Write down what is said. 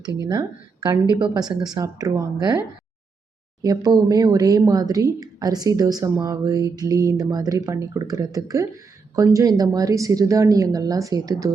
கொடுத்தீங்கன்னா கண்டிப்பாக பசங்க சாப்பிட்ருவாங்க. எப்போவுமே ஒரே மாதிரி அரிசி தோசை மாவு, இட்லி இந்த மாதிரி பண்ணி கொடுக்குறதுக்கு கொஞ்சம் இந்த மாதிரி சிறுதானியங்கள்லாம் சேர்த்து.